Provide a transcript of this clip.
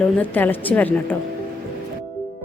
ഒന്ന് തിളച്ച് വരണം കേട്ടോ.